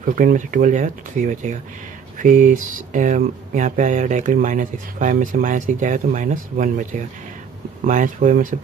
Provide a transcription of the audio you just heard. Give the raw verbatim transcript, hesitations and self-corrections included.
Fifteen में से twelve जाएगा तो थ्री बचेगा। फिर यहाँ पे आएगा directly minus six, five में से माइनस सिक्स जाएगा तो माइनस वन बचेगा, माइनस फोर में से।